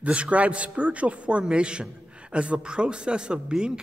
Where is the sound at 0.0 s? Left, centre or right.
Right.